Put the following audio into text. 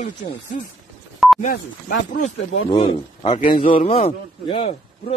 Uchun siz emassiz. Men просто borku. Bo'ldi. Aqling zo'rmi? Yo'q.